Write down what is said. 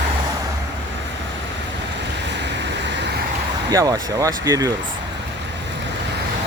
Yavaş yavaş geliyoruz.